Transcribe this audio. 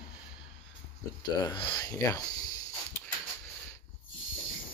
But yeah.